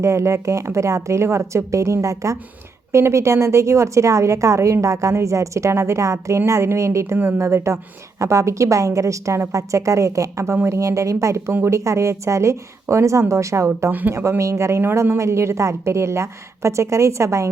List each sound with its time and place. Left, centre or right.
0.0 s a woman's voice: right
15.2 s a woman's voice: right